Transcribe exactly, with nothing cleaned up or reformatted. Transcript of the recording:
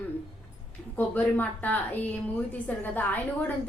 కొబ్బరి మట్ట ఈ మూవీ తీశాడు కదా, ఆయన కూడా అంతే.